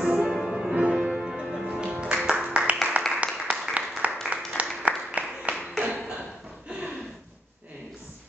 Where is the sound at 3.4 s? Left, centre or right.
Centre.